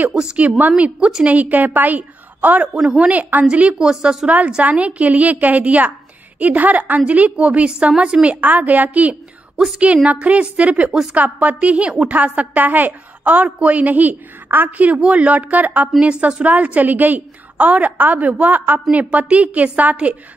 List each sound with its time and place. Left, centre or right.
0.1 s a woman's voice: centre
1.2 s a woman's voice: right
2.7 s a woman's voice: centre
3.1 s a woman's voice: right
3.4 s a woman's voice: centre
4.6 s a woman's voice: right